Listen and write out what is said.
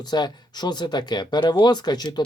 Що це таке? Перевозка чи то